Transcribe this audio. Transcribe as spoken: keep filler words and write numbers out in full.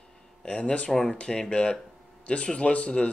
And this one came back. This was listed as